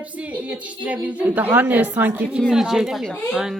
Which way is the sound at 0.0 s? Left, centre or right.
Right.